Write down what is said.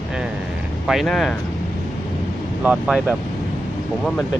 ไฟหน้า หลอดไฟแบบ ผมว่ามันเป็น